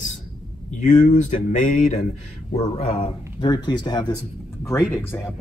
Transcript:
Used and made, and we're very pleased to have this great example.